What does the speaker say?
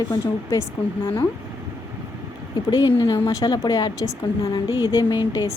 కొంచెం ఉప్పు వేసుకుంటున్నాను. ఇప్పుడు నేను మసాలా పొడి యాడ్ చేసుకుంటున్నానండి. ఇదే మెయిన్ టేస్ట్.